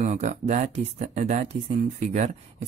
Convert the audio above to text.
നോക്കുക. That is in figure.